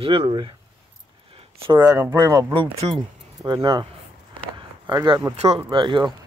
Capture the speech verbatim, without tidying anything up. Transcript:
Auxiliary so that I can play my Bluetooth right now. I got my truck back here.